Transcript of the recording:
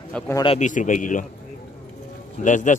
और कोहड़ा 20 रुपये किलो। 10-10।